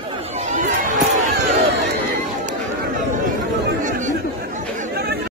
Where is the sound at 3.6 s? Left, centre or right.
Right.